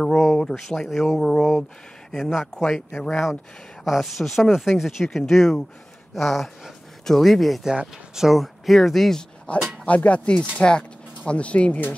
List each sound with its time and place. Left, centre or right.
0.1 s speech: centre
3.8 s speech: centre
7.6 s speech: centre
9.5 s speech: left